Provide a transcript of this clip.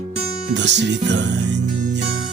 До світання.